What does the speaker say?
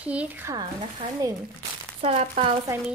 ชีสขาวนะคะ1ซาลาเปาไซมิ